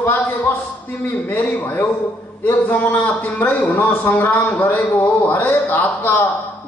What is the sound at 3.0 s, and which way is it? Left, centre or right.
A man's voice, left.